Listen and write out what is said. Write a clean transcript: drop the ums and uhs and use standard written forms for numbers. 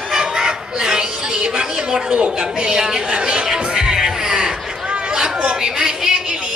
หลายอีหลีว่ามีมดลูกกับแพงยังแบบแม่อันหาน ค่ะ ว่าปวกนี่มาแห้งอีหลี